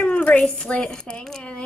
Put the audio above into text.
Bracelet thing, and